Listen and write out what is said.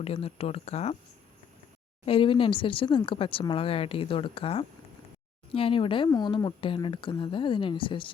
കൂടി ഒന്ന് ഇട്ട് കൊടുക്കാം. എരിവിനനുസരിച്ച് നിങ്ങൾക്ക് പച്ചമുളക് ആഡ് ചെയ്ത് കൊടുക്കാം. ഞാനിവിടെ 3 മുട്ടയാണ് എടുക്കുന്നത്. അതിനനുസരിച്ച്.